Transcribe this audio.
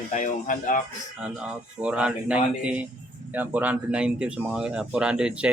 Tayong hand axe. Ano, 490. Yan, 490 sa mga 470.